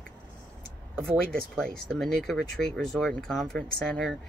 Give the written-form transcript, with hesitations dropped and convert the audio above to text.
Avoid this place, the Manuka Retreat Resort and Conference Center.